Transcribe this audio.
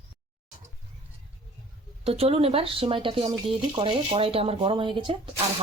তো চলুন এবার সেমাইটাকে আমি দিয়ে দিই কড়াইয়ে। কড়াইটা আমার গরম হয়ে গেছে। আর